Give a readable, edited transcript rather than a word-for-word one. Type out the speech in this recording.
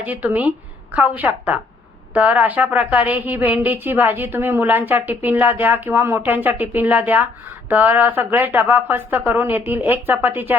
तुम्ही खाऊ शकता. तर अशा प्रकारे ही भेंडीची भाजी तुम्ही मुलांच्या टिफिनला द्या किंवा मोठ्यांच्या टिफिनला द्या, तर सगळे डबा फस्त करून येतील. एक चपातीच्या.